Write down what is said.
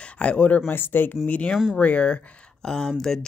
I ordered my steak medium rare. The